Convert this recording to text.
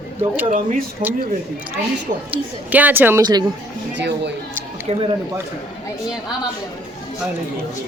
Doctor Amish homeopathy. Amish કોણ? ક્યાં છે અમીશ લખ્યું? કેમેરાની પાછળ. હા, લઈ.